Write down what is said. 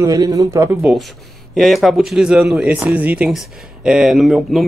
ele no próprio bolso. E aí acabo utilizando esses itens no